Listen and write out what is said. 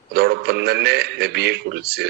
അതോടൊപ്പം തന്നെ നബിയെ കുറിച്ച്.